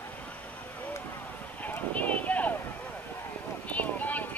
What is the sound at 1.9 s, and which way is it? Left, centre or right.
Clip-clop, centre.